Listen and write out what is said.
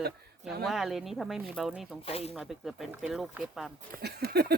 ยังว่าเลยนี่ถ้าไม่มีเบานี่สงสัยอีกหน่อยไปเกิดเป็นลูกเจ๊ปาม